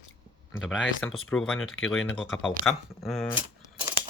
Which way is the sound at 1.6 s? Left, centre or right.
Left.